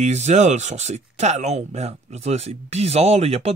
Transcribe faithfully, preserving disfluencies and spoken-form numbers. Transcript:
Ailes sur ses talons, man. Je veux dire, c'est bizarre, là. Il n'y a pas.